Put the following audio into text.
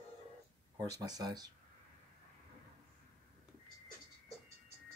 Of course, my size.